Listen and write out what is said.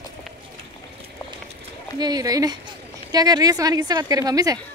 ये हीरोइन है, क्या कर रही है सुहानी, किससे बात कर रही है? मम्मी से?